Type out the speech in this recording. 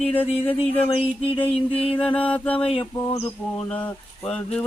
திட திட திட வைத்திட இந்திரனா சமய போது போனா பது.